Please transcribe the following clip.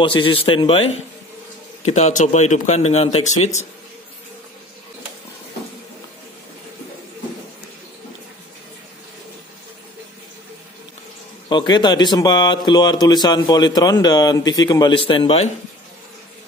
Posisi standby. Kita coba hidupkan dengan tag switch. Oke, tadi sempat keluar tulisan Polytron dan TV kembali standby.